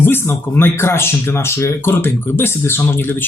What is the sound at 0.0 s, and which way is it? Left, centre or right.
Speech, left.